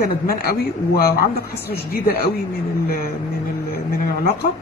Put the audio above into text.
ندمان قوي وعندك حسرة شديدة قوي من العلاقة.